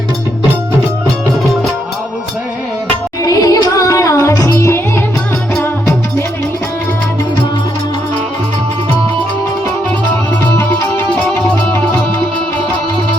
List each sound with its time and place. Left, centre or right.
3.2 s music: left
11.1 s music: centre